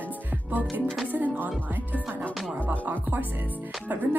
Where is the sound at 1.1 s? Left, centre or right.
Right.